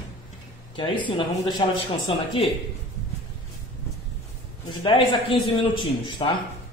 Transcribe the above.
Que aí sim, nós vamos deixar ela descansando aqui uns 10 a 15 minutinhos, tá?